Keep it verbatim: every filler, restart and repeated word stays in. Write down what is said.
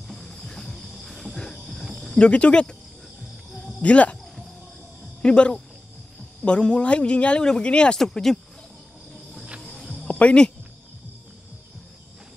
Joget-joget. Gila. Ini baru baru mulai uji nyali udah begini, astagfirullahaladzim. Apa ini?